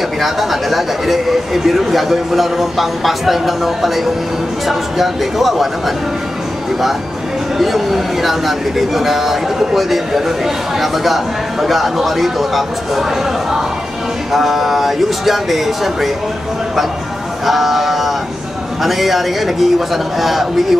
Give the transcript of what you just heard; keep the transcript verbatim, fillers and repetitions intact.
Binata nga, dalaga. Eh, eh, eh, biro mo, gagawin mo lang naman pang pastime lang naman pala yung isang estudyante, kawawa naman. Di ba? Yun yung inaano namin dito na hindi po pwede yung gano'n eh. Na maga, maga ano ka rito, tapos doon, ah, yung estudyante, siyempre, pag, ah, ang nangyayari ngayon, nag-iiwasan ng, uh, umiiwas.